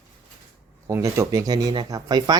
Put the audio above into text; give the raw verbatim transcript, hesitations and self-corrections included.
คงจะจบเพียงแค่นี้นะครับ ไฟฟ้า